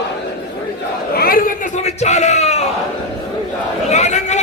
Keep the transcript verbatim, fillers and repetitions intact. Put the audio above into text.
ആര് തന്നെ ശ്രമിച്ചാലും. ഞങ്ങൾ.